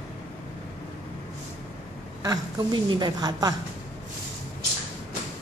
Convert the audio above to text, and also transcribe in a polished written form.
อ่ะเครื่องบินมีใบพัดป่ะ